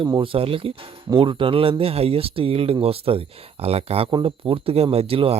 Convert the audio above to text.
3 సార్లకి 3 టన్నులు అందే highest yielding వస్తుంది. అలా కాకుండా పూర్తిగా మధ్యలో.